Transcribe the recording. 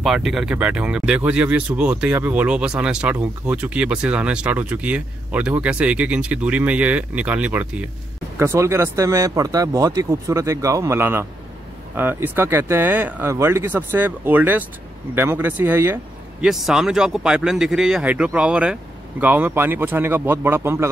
Party करके बैठे होंगे। देखो जी अब ये सुबह होते ही यहाँ पे वोल्वो बस आना स्टार्ट हो चुकी है, बसेज आना स्टार्ट हो चुकी है। और देखो कैसे एक एक इंच की दूरी में ये निकालनी पड़ती है। कसोल के रास्ते में पड़ता है बहुत ही खूबसूरत एक गाँव मलाना। इसका कहते हैं वर्ल्ड की सबसे ओल्डेस्ट डेमोक्रेसी है ये। ये सामने जो आपको पाइपलाइन दिख रही है ये हाइड्रो पावर है। गाँव में पानी पहुंचाने का बहुत बड़ा पंप लगा।